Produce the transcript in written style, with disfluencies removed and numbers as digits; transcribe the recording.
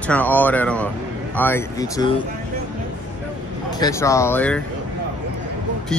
Turn all that on. All right, YouTube. Catch y'all later. Peace.